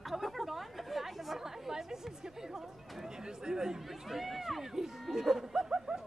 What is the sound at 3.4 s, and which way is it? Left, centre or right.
Speech, centre.